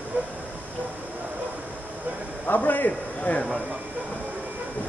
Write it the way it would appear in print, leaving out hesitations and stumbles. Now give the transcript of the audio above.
إبراهيم. إيه.